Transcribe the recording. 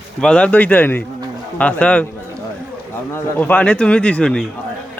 বাজার দইতাই নি? আচ্ছা, ও পানি তুমি দিছো নি?